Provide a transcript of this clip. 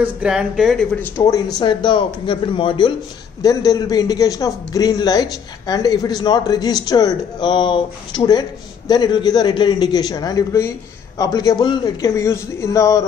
Is granted if it is stored inside the fingerprint module, then there will be indication of green light, and if it is not registered student, then it will give the red light indication, and it will be applicable. It can be used in the